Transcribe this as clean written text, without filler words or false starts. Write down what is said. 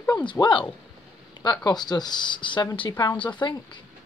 It runs well. That cost us £70, I think.